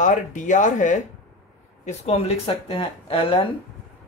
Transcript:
R dr है, इसको हम लिख सकते हैं ln।